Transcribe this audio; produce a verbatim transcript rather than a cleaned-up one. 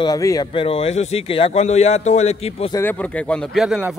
Todavía, pero eso sí que ya cuando ya todo el equipo se dé, porque cuando pierden la